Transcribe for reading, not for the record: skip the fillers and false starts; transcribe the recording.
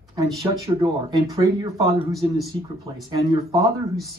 And shut your door and pray to your Father who's in the secret place. And your Father who